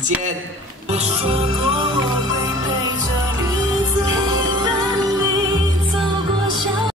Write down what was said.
见。我说过我会陪着你走，陪伴你走过。